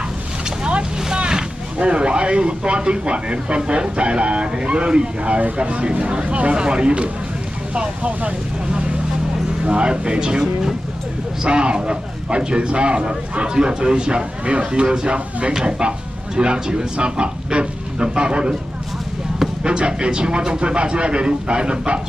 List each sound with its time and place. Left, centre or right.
1.0 s speech: right
6.5 s speech: right
9.7 s speech: right
19.6 s speech: right